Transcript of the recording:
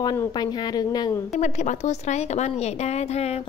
ព័ន្ធនឹងបញ្ហារឿងហ្នឹង។ មិត្តភក្តិរបស់តួស្រីក៏បាននិយាយដែរថា